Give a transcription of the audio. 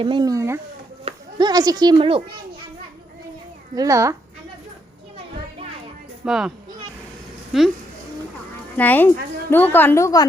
ไม่มีนะ นู่นไอศครีมมาลูก เหรอ บ่ หืม ไหน ดูก่อนดูก่อน